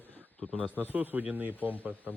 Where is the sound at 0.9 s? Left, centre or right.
Right.